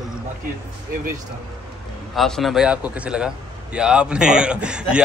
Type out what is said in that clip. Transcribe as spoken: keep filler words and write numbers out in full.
बाकी एवरेज था। आप सुना भाई, आपको कैसे लगा? या आपने या।